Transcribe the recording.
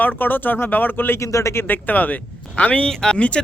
করো, চশমা ব্যবহার করলেই কিন্তু এটাকে দেখতে পাবে। আমি নিচে।